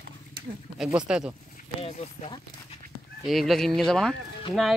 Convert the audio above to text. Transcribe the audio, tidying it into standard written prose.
এক বস্তায় তো? এক বস্তা। এইগুলা কি নিয়ে যাবো না? না।